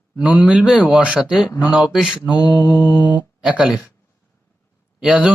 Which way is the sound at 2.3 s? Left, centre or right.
Left.